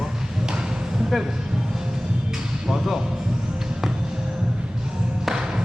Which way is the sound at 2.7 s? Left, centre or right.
Centre.